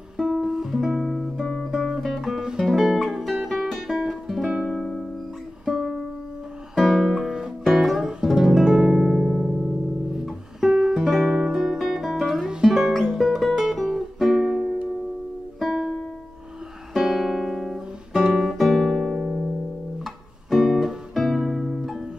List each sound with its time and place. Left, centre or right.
0.2 s music: centre
4.6 s music: centre
10.7 s music: centre
15.7 s music: centre
16.9 s guitar: centre
20.4 s music: centre
21.1 s music: centre